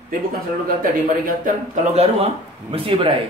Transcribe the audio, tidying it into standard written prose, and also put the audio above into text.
Dia bukan selalu gatal, dia mari gatal. Kalau garu mesti berair.